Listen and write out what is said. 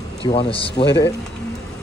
Do you want to split it?